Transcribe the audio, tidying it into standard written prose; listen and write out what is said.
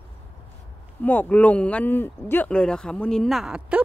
หมอกลงอันเยอะเลยนะคะ มื้อนี้หนาตึ๊บ